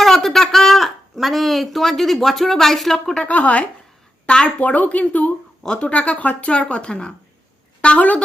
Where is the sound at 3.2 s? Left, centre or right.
Left.